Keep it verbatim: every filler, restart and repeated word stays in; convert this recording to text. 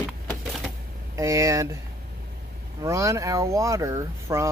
and run our water from